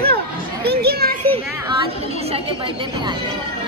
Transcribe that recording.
पिंकी मासी। मैं आज मनीषा के बर्थडे पे आई हूँ।